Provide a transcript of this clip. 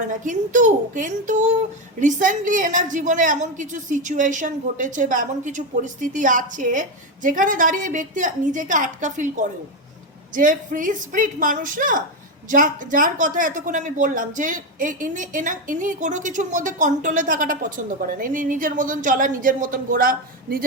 না। কিন্তু কিন্তু রিসেন্টলি এনার জীবনে এমন কিছু সিচুয়েশন ঘটেছে বা এমন কিছু পরিস্থিতি আছে যেখানে দাঁড়িয়ে ব্যক্তি নিজেকে আটকা ফিল করেও। যে ফ্রি স্পিরিট মানুষ না, যার কথা এতক্ষণ আমি বললাম যে ইনি কোনো কিছুর মধ্যে কন্ট্রোলে থাকাটা পছন্দ করেন, ইনি নিজের মতন চলা, নিজের মতন ঘোরা, নিজের।